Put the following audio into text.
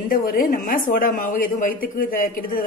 எந்த ஒரு நம்ம சோடா மாவு எதுவும் வயிற்றுக்கு கெடுதல்.